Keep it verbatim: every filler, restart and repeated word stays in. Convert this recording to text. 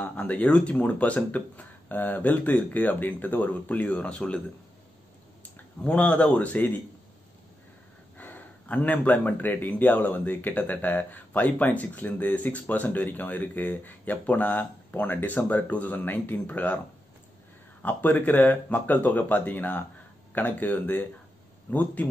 அந்த எழுபத்தி மூணு பர்சன்ட் வெல்த் இருக்குது அப்படின்றது ஒரு புள்ளி விவரம் சொல்லுது. மூணாவதாக ஒரு செய்தி, அன்எம்ப்ளாய்மெண்ட் ரேட் இந்தியாவில் வந்து கிட்டத்தட்ட ஃபைவ் பாயிண்ட் சிக்ஸ்லேருந்து சிக்ஸ் பர்சன்ட் வரைக்கும் இருக்குது. எப்போனா போன December two thousand nineteen பிரகாரம். அப்போ இருக்கிற மக்கள் தொகை பார்த்தீங்கன்னா கணக்கு வந்து நூற்றி